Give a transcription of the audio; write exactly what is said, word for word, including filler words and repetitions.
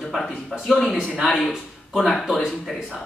De participación y en escenarios con actores interesados.